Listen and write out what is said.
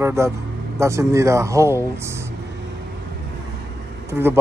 That doesn't need a holes through the